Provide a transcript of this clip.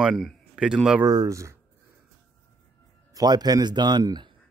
Pigeon lovers, fly pen is done.